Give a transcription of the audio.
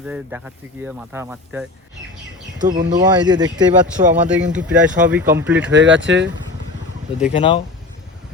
দেখাচ্ছি কি মাথা মারতে হয়। তো বন্ধুগণ, এই যে দেখতেই পাচ্ছ আমাদের কিন্তু প্রায় সবই কমপ্লিট হয়ে গেছে। তো দেখে নাও।